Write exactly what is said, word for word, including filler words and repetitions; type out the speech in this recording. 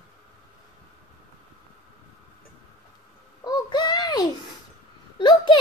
Oh guys, look.